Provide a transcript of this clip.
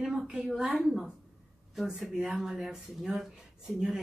Tenemos que ayudarnos. Entonces pidámosle al Señor, Señor,